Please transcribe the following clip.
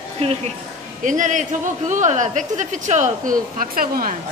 그러게. 옛날에 저거 그거 봐봐. 백투더 퓨처 그 박사구만.